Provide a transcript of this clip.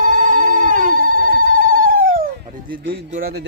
আর এই দুই দৌড়াতে।